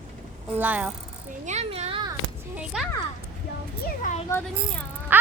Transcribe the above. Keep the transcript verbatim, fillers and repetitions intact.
몰라요. 왜냐면 제가 여기에 살거든요.